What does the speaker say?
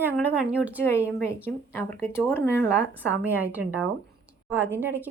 ഞങ്ങൾ കഞ്ഞി കുടിച്ച് കഴിയുമ്പോഴേക്കും അവർക്ക് ചോറിനുള്ള സമയമായിട്ടുണ്ടാവും. അപ്പോൾ അതിന്റെ ഇടയ്ക്ക്.